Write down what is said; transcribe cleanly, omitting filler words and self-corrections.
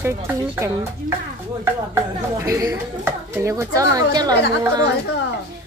Tôi chi mới chẳng. Bây giờ cô cháu nó cho là mua.